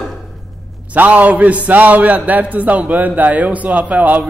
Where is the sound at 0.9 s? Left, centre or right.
Right.